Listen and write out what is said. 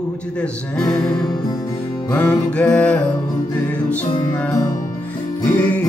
De dezembro, quando o galo deu sinal.